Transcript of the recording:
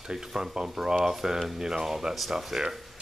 Take the front bumper off and, you know, all that stuff there.